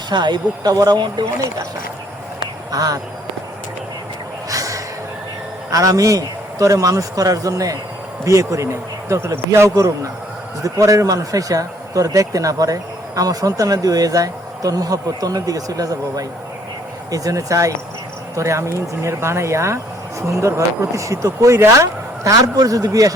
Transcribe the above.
আশা, এই বুকটা ভরার মধ্যে অনেক আশা। আর আর আমি তোরে মানুষ করার জন্য বিয়ে করি নাই, দরকার হলে বিয়াও করুম না। যদি পরের মানুষ আইসা তোর দেখতে না পারে, আমার সন্তানাদি হয়ে যায়, তোর মহব্বত অন্যদিকে চলে যাবো ভাই। এই জন্য চাই তোরে আমি ইঞ্জিনিয়ার বানাইয়া সুন্দরভাবে প্রতিষ্ঠিত কইরা তারপর যদি বিয়ে।